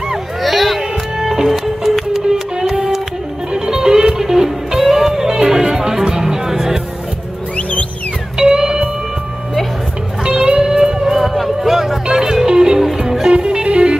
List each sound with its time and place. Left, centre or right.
0.4 s music: centre
8.4 s music: centre
10.2 s music: right
11.1 s music: centre; by 13.9 s right